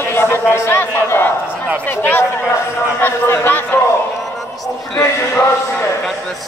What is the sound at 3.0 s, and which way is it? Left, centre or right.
Speech, left.